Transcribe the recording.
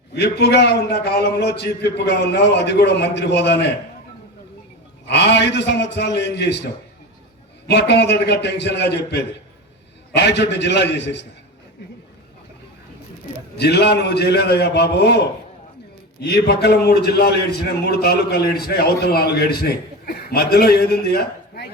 విప్పుగా ఉన్న కాలంలో చీఫ్ విప్పుగా ఉన్నావు, అది కూడా మంత్రి హోదానే. ఆ 5 సంవత్సరాలు ఏం చేసినావు? మొట్టమొదటిగా టెన్షన్ గా చెప్పేది రాయచోటి జిల్లా చేసేసిన. జిల్లా నువ్వు చేయలేదయ్యా బాబు. ఈ పక్కల 3 జిల్లాలు ఏడిచినాయి, 3 తాలూకాలు ఏడిచినాయి, అవతల 4 ఏడిచినాయి, మధ్యలో ఏదుందియా?